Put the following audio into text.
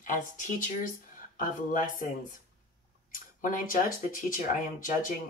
As teachers of lessons. When I judge the teacher, I am judging